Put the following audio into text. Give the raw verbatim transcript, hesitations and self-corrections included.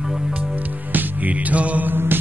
He talked.